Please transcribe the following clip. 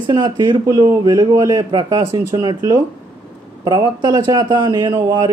చేసిన తీర్పులు వెలుగువలే ప్రకాశించున్నట్లు ప్రవక్తల చేత నేను వారి.